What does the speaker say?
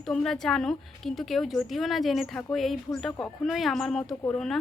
তোমরা জানো, কিন্তু কেউ যদিও না জেনে থাকো, এই ভুলটা কখনোই আমার মতো করো না।